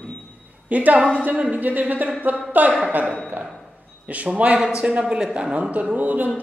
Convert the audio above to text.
এটা আমাদের জন্য নিজেদের ভেতরে প্রত্যয় থাকা দরকার। সময় হচ্ছে না বলে তা না, অন্তত রোজ।